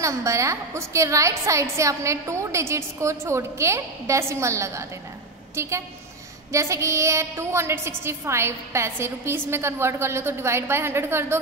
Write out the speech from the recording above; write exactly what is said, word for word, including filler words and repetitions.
Number है उसके right side से आपने टू डिजिट्स को छोड़ के डेसिमल लगा देना है, ठीक है। जैसे कि ये है two hundred sixty five पैसे, रुपीस में कन्वर्ट कर लो तो divide by hundred कर दो।